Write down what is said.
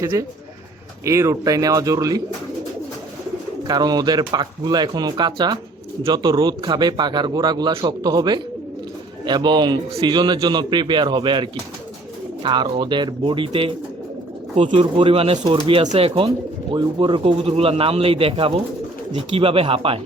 যে এই রোদটাই নেওয়া জরুরি, কারণ ওদের পাকগুলো এখনও কাঁচা। যত রোদ খাবে পাখার গোড়াগুলা শক্ত হবে এবং সিজনের জন্য প্রিপেয়ার হবে আর কি। আর ওদের বডিতে প্রচুর পরিমাণে চর্বি আছে। এখন ওই উপরের কবুতরগুলো নামলেই দেখাবো যে কিভাবে হাঁপায়।